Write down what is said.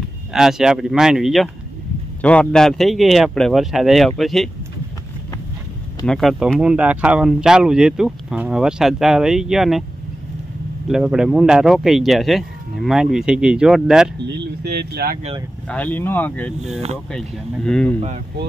આ છે આપણી માંડવી, જો જોરદાર થઈ ગઈ આપણે વરસાદ આવ્યા પછી. નકર તો મુંડા ખાવાનું ચાલુ જ હતું, પણ વરસાદ રહી ગયો ને એટલે આપણે મુંડા રોકાઈ ગયા છે ને માંડવી થઈ ગઈ જોરદાર. લીલું છે એટલે આગળ હાલી ન આગળ એટલે રોકાઈ ગયા.